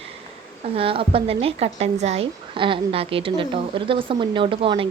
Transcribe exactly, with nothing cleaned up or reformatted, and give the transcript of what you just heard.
ഒപ്പം തന്നെ കട്ടൻ ചായയും ഉണ്ടാക്കിയിട്ടുണ്ട് കേട്ടോ. ഒരു ദിവസം മുന്നോട്ട് പോകണമെങ്കിൽ.